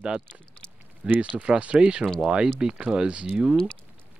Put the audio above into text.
That leads to frustration. Why? Because you